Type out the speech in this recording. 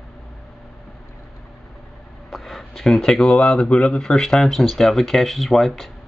It's going to take a little while to boot up the first time since Dalvik cache is wiped.